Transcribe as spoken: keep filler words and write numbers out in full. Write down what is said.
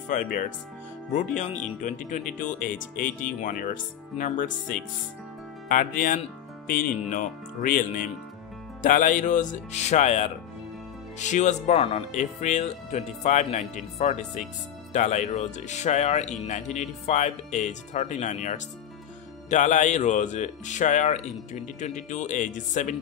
Five years. Bruce Young in twenty twenty-two, age eighty-one years. Number six. Adrian Pennino, real name Talai Rose Shire. She was born on April twenty-fifth, nineteen forty-six. Talai Rose Shire in nineteen eighty-five, age thirty-nine years. Talai Rose Shire in twenty twenty-two, age seventy.